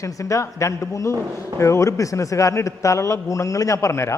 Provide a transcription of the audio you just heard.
രണ്ട് മൂന്ന് ഒരു ബിസിനസ്സുകാരന് എടുത്താലുള്ള ഗുണങ്ങൾ ഞാൻ പറഞ്ഞുതരാം.